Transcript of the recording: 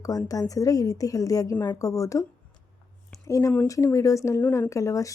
ಅಂತ ಅನಿಸಿದ್ರೆ ಈ ರೀತಿ ಹೆಲ್ದಿಯಾಗಿ ಮಾಡ್ಕೋಬೋದು. ಇನ್ನು ಮುಂಚಿನ ವೀಡಿಯೋಸ್ನಲ್ಲೂ ನಾನು ಕೆಲವಷ್ಟು.